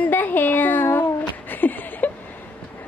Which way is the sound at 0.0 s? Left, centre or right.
Left.